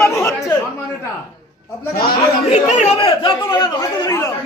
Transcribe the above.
হচ্ছে। দিতেই হবে, যত হাতে ধরিয়ে দাও।